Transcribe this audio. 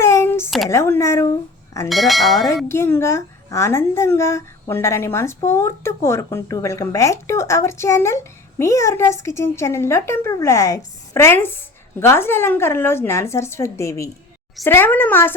Friends, ఎలా ఉన్నారు? అందరూ ఆరోగ్యంగా ఆనందంగా ఉండాలని మనస్ఫూర్తి కోరుకుంటూ welcome back to our channel, me Aruna's kitchen ఛానల్లో temple blogs. Friends, గాజుల అలంకారంలో జ్ఞాన సరస్వతి దేవి. శ్రావణ మాస.